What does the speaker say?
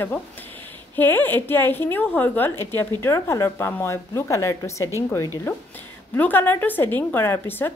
যাব। সেয়ে এতিয়া এইখিনিও হৈ গ'ল। এতিয়া ভিতৰৰ ফালৰ পৰা মই ব্লু কালাৰটো শ্বেডিং কৰি দিলোঁ। ব্লু কালাৰটো শ্বেডিং কৰাৰ পিছত।